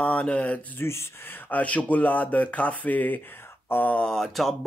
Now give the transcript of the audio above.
Sahne, süß, Schokolade, Kaffee,